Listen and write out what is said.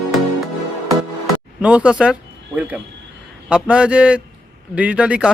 নমস্কার sir. Welcome. আপনারা যে ডিজিটালি কাজ